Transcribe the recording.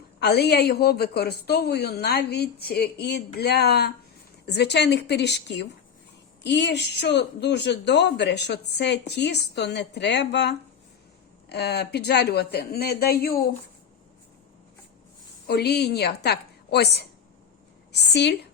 Але я його використовую навіть і для звичайних пиріжків. І що дуже добре, що це тісто не треба піджарювати. Не даю олії. Так, ось сіль.